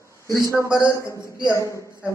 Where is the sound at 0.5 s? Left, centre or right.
Left.